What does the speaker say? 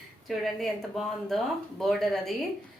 చూడండి ఎంత బాగుందో బోర్డర్ అది.